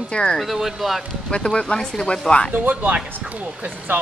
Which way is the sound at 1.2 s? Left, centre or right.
Left.